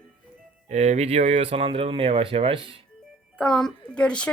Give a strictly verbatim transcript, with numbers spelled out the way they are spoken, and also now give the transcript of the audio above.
Ee, videoyu sonlandıralım mı yavaş yavaş? Tamam, görüşürüz.